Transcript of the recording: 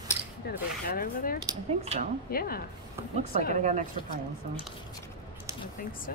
You got a big hat over there? I think so. Yeah. Looks like it. I got an extra pile, so. I think so.